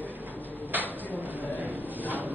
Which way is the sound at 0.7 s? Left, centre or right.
Right.